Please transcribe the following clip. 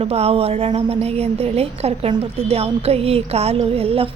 ಬಾ ಹೊರಡೋಣ ಮನೆಗೆ ಅಂತೇಳಿ ಕರ್ಕೊಂಡು ಬರ್ತಿದ್ದೆ. ಅವನ ಕೈ ಕಾಲು ಎಲ್ಲ.